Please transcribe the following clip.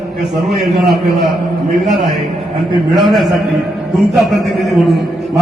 या सर्व योजना आपल्याला मिळणार आहे आणि ते मिळवण्यासाठी तुमचा प्रतिनिधी म्हणून.